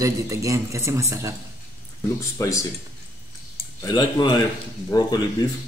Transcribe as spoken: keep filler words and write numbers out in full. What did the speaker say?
It again kasi masarap. Looks spicy. I like my broccoli beef.